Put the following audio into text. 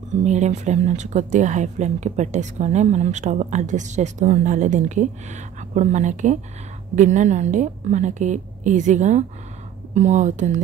Medium flame నుంచి కొద్దిగా high ఫ్లేమ్కి పెట్టేసుకొని మనం స్టవ్ అడ్జస్ట్ చేస్తూ ఉండాలి దీనికి. అప్పుడు మనకి గిన్నె నుండి మనకి ఈజీగా మూవ్ అవుతుంది.